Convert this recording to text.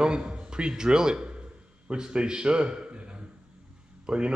Don't pre-drill it, which they should. Yeah. But you know.